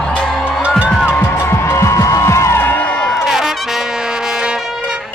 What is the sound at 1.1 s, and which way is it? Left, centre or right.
Music, left.